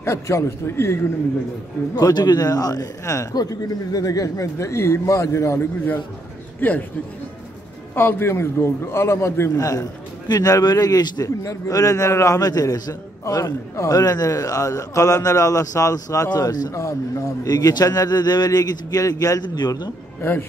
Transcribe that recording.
Hep çalıştı. İyi günümüze geçti. Kötü güne, he. Kötü günümüzde de geçmedi de iyi, maceralı, güzel geçtik. Aldığımız da oldu, alamadığımız da oldu. Günler böyle geçti. Günler böyle geçti. Ölenlere rahmet eylesin. Amin, amin. Ölenlere, kalanlara Allah sağlık sıhhat versin. Amin, amin, amin. Geçenlerde Develi'ye gidip geldim diyordun. Evet.